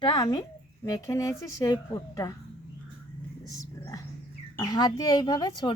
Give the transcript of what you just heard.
আমি মেখে নিয়েছি সেই পুরটা হাত দিয়ে এইভাবে।